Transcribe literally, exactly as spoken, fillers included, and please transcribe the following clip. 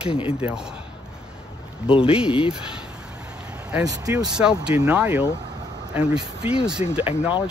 In their belief and still self-denial and refusing to acknowledge.